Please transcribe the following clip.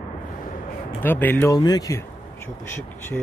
Da belli olmuyor ki. Çok ışık şey.